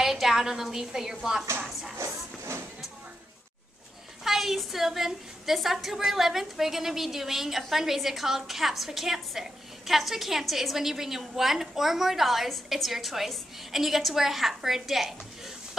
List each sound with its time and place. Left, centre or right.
0.0 s a woman's voice: centre
2.0 s a sound: right
4.2 s a woman's voice: centre